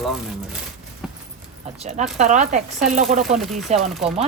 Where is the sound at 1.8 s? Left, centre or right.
Centre.